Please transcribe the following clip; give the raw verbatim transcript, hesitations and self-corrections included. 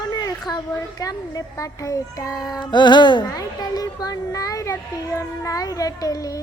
মনের খবর কেমনে পাঠাইতাম? নাই টেলিফোন, নাই রে পিয়ন, নাই রে টেলি।